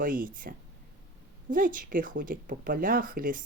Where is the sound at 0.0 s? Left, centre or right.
Right.